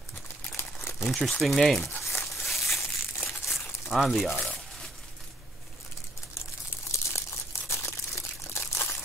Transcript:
Interesting name. On the auto.